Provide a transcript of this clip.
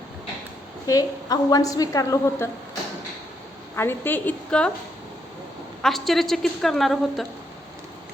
हे आव्हान स्वीकारलं होतं आणि ते इतकं आश्चर्यचकित करणारं होतं.